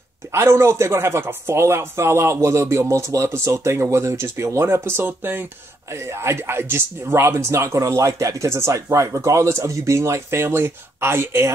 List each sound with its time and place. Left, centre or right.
0.3 s speech: right